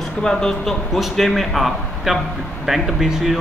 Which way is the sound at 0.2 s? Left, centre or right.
Centre.